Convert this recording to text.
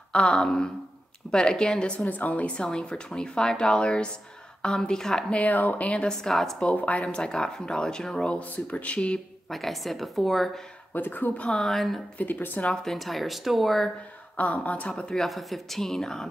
But again, this one is only selling for $25. The Cottonelle and the Scott's, both items I got from Dollar General, super cheap. Like I said before, with a coupon, 50% off the entire store, on top of 3 off of 15.